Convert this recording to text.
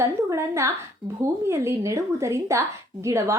ಕಂದುಗಳನ್ನು ಭೂಮಿಯಲ್ಲಿ ನೆಡುವುದರಿಂದ ಗಿಡವಾಗಿ.